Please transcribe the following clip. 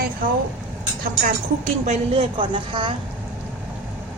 ให้เขาทำการ cooking ไปเรื่อยๆก่อนนะคะ